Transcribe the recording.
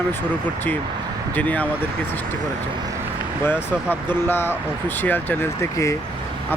আমি শুরু করছি যিনি আমাদেরকে সৃষ্টি করেছেন। Voice of Abdullah official channel থেকে।